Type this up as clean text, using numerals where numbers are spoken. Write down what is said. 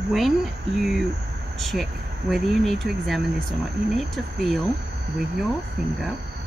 When you check whether you need to examine this or not, you need to feel with your finger.